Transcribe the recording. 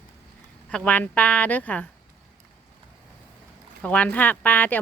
ผักหวานป่าเด้อค่ะ ผักหวานป่าที่